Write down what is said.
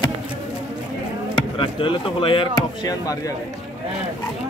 Raitta óile to fulaiyar kop ciyan bari zagói.